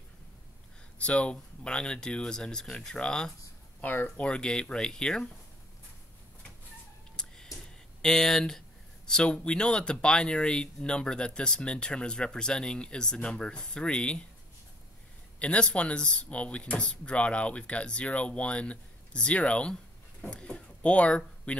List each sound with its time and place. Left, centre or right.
0.9 s speech: centre
3.8 s speech: left
4.3 s speech: centre
7.2 s a sound: centre
7.6 s speech: centre
15.3 s speech: centre